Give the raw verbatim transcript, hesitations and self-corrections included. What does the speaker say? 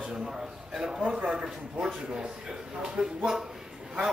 And a punk rocker from Portugal, how could, what, how?